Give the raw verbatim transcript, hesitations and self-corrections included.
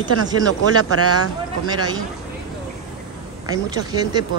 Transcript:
Están haciendo cola para comer ahí. Hay mucha gente por...